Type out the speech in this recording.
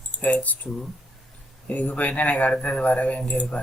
Page 2. இதுக்கு போயிட்டு எனக்கு அடுத்தது வர வேண்டியது.